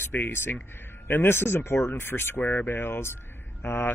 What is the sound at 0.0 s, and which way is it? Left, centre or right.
Speech, left.